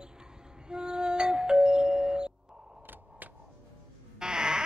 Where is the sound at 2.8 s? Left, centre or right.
Right.